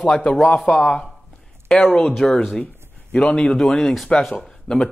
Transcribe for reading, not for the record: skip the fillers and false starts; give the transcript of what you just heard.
Like the Rapha Aero jersey. You don't need to do anything special. The